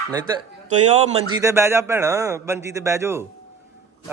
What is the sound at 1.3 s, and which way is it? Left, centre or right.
Speech, centre.